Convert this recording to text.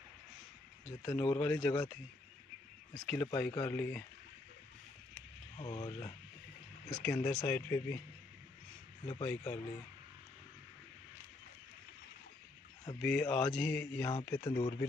जो तंदूर वाली जगह थी उसकी लपाई कर ली है और इसके अंदर साइड पे भी लपाई कर ली है। अभी आज ही यहाँ पे तंदूर भी।